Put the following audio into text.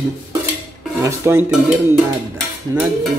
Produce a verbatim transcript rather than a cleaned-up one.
Não estou a entender nada, nada.